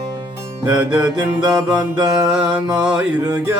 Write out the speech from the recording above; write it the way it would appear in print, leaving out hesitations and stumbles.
Ne dedim de benden ayrı.